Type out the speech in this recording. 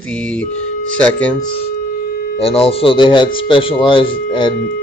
Seconds, and also they had specialized and